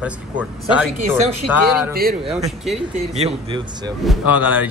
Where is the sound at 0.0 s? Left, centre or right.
Centre.